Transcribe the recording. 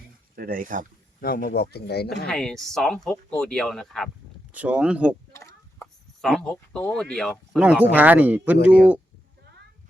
ตัวใดครับ น้องมาบอกจังใดเนาะ เพิ่นให้26ตัวเดียวนะครับ 26 26ตัวเดียว น้องผู้ผานี่เพิ่นอยู่